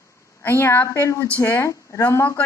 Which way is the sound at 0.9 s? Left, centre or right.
Left.